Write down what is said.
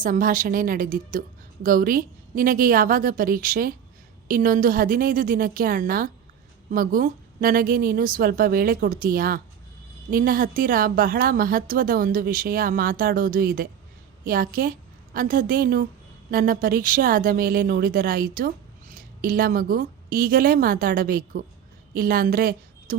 ಸಂಭಾಷಣೆ ನಡೆದಿತ್ತು. ಗೌರಿ, ನಿನಗೆ ಯಾವಾಗ ಪರೀಕ್ಷೆ? ಇನ್ನೊಂದು 15 ದಿನಕ್ಕೆ ಅಣ್ಣ. ಮಗು, ನನಗೆ ನೀನು ಸ್ವಲ್ಪ ವೇಳೆ ಕೊಡ್ತೀಯಾ? ನಿನ್ನ ಹತ್ತಿರ ಬಹಳ ಮಹತ್ವದ ಒಂದು ವಿಷಯ ಮಾತಾಡೋದು ಇದೆ. ಯಾಕೆ? ಅಂಥದ್ದೇನು? ನನ್ನ ಪರೀಕ್ಷೆ ಆದ ಮೇಲೆ ನೋಡಿದರಾಯಿತು. ಇಲ್ಲ ಮಗು, ಈಗಲೇ ಮಾತಾಡಬೇಕು. ಇಲ್ಲಾಂದರೆ.